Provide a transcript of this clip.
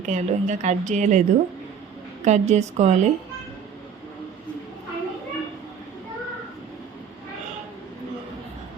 ఇంకా కట్ చేయలేదు, కట్ చేసుకోవాలి.